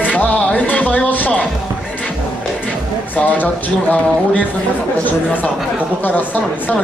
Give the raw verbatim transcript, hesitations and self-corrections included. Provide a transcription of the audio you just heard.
さあ、ありがとうございました。さあ、ジャッジ、あオーディエンスの皆さん、ジャッジの皆さん、ここからさらにさらに。